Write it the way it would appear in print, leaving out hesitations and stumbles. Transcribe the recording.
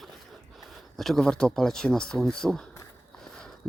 Dlaczego warto opalać się na słońcu?